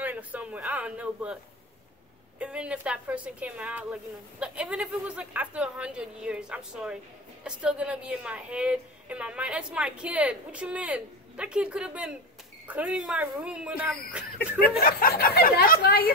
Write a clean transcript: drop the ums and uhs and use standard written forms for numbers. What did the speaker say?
Or somewhere. I don't know, but even if that person came out, like, you know, like even if it was like after 100 years, I'm sorry, it's still gonna be in my head, in my mind. It's my kid. What you mean? That kid could have been cleaning my room when I'm. That's why you.